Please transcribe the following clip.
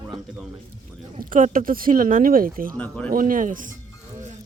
কটা তো ছিল নানি বাড়িতে, ও নিয়ে গেছে।